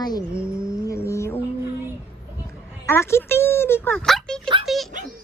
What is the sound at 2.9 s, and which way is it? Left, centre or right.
Speech, centre.